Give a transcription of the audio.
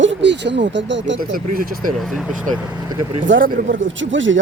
Узбіччя, ну так, да, так, Ну так це проїжджа частина, це почитайте. Що таке проїжджа частина. Зараз припаркую. Чи, подождіть,